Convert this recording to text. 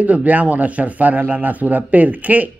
Dobbiamo lasciar fare alla natura? Perché?